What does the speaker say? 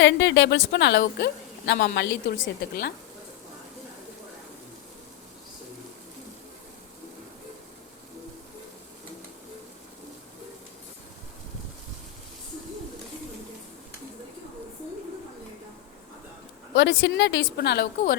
2 table spoon அளவுக்கு நம்ம மல்லித்தூள் சேர்த்துக்கலாம். ஒரு சின்ன டீஸ்பூன் அளவுக்கு 1